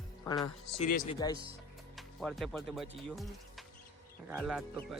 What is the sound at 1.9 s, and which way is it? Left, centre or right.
Speech, centre.